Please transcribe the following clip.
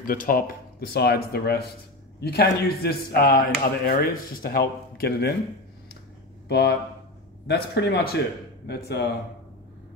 The top, the sides, the rest. You can use this in other areas just to help get it in, but that's pretty much it. That's